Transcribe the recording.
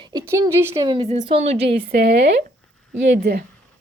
İkinci işlemimizin sonucu ise 7.